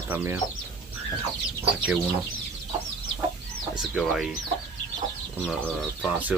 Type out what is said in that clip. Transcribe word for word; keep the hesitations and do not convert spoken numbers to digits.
También. Aquí uno. Ese que va ahí. Uno, uh,